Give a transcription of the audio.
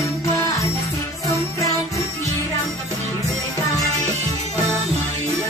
ว่านะสิสงกรานต์ทุกทีรำกับพี่เรื่อยไป ฟ้าใหม่